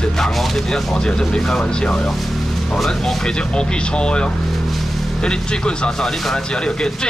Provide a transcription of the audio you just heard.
这重哦，这真正大只，这毋是开玩笑的哦。哦，咱乌溪这乌气粗的哦，这你水滚沙沙，你敢若食，你就加。